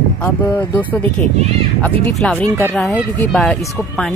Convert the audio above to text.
अब दोस्तों देखिए अभी भी फ्लावरिंग कर रहा है क्योंकि इसको पानी।